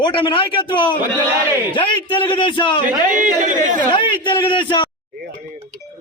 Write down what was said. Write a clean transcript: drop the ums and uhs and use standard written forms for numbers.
కూటమి నాయకత్వం. జై తెలుగుదేశం, జై తెలుగుదేశం.